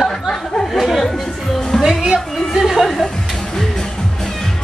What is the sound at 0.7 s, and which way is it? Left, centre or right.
Speech, centre.